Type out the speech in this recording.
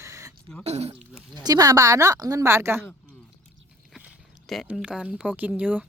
15 บาทเนาะเงินบาทกะ แต่การพอกินอยู่